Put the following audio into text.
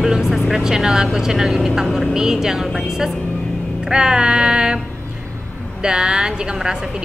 Belum subscribe channel aku, channel Yunita Murni, jangan lupa di subscribe. Dan jika merasa video